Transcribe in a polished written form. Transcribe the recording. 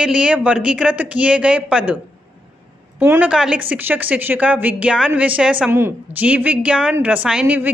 लिए वर्गीकृत किए गए पद: पूर्णकालिक शिक्षक शिक्षिका, विज्ञान विषय समूह, जीव विज्ञान, रसायनिक।